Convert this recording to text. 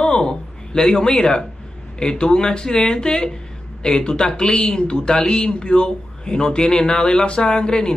No, le dijo, mira, tuve un accidente, tú estás clean, tú estás limpio, no tienes nada en la sangre ni